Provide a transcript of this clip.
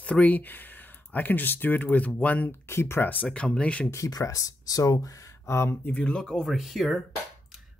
3, I can just do it with one key press, a combination key press. So if you look over here,